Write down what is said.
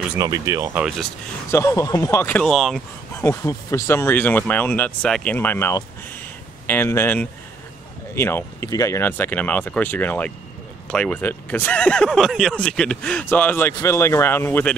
It was no big deal. I was just, so I'm walking along for some reason with my own nutsack in my mouth, and then, you know, if you got your nutsack in your mouth, of course you're gonna like play with it, because what else you could do? So I was like fiddling around with it.